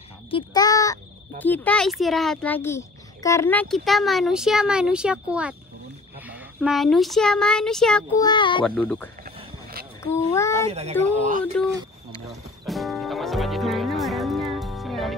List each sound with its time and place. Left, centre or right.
0.3 s a sound: centre
1.4 s a child's voice: centre
8.2 s a child's voice: centre
8.6 s a child's voice: centre
9.2 s a sound: right
10.1 s a child's voice: centre
10.7 s speech: right
12.6 s music: centre